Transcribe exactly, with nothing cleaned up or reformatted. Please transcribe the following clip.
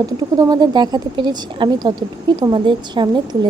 যতটুকু তোমাদের দেখাতে পেরেছি আমি ততটুকুই তোমাদের সামনে তুলে।